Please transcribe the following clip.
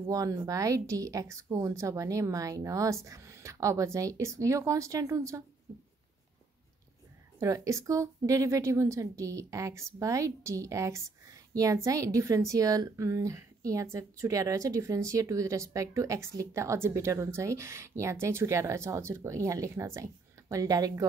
1 by डिएक्सको हुन्छ भने minus, अब चाहिँ यो कन्सट्यान्ट हुन्छ र यसको डेरिभेटिभ हुन्छ dx by dx. यहाँ चाहिँ डिफ्रेन्सियल, यहाँ चाहिँ छुट्या रहेछ, differentiate with respect to x लेख्दा अझै बेटर हुन्छ है। यहाँ चाहिँ छुट्या रहेछ हजुरको, यहाँ लेख्न चाहिँ मैले डाइरेक्ट।